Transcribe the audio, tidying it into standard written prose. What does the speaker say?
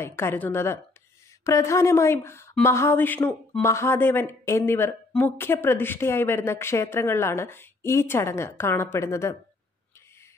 കരുതുന്നത്. പ്രധാനമായും മഹാവിഷ്ണു, മഹാദേവൻ എന്നിവർ മുഖ്യപ്രതിഷ്ഠയായി വരുന്ന ക്ഷേത്രങ്ങളിലാണ് ഈ ചടങ്ങ് കാണപ്പെടുന്നത്.